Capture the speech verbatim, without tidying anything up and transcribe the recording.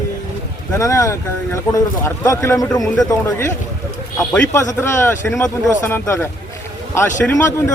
ದನನ ಎಳ್ಕೊಂಡೋಗಿರೋದು. ಅರ್ಧ ಕಿಲೋಮೀಟ್ರ್ ಮುಂದೆ ತೊಗೊಂಡೋಗಿ ಆ ಬೈಪಾಸ್ ಹತ್ರ ಶನಿಮಾತ್ಮನ ದೇವಸ್ಥಾನ ಅಂತ ಇದೆ. ಆ ಶನಿಮಾತ್ಮನ.